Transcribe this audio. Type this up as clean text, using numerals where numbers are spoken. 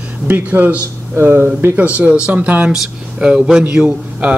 Because sometimes when you